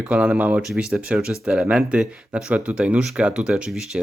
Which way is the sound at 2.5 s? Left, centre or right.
Right.